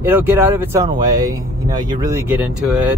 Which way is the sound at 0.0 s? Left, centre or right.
Centre.